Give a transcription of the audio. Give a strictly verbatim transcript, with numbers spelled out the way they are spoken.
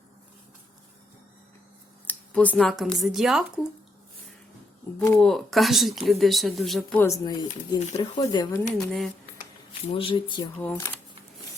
По знакам зодіаку, бо кажуть люди, що дуже поздно він приходить, вони не можуть його.